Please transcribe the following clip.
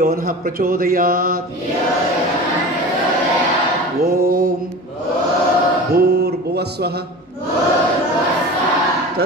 ನಃ ಪ್ರಚೋದಯಾತ್. ಓಂ ಭೂರ್ಭುವಸ್ವಃ.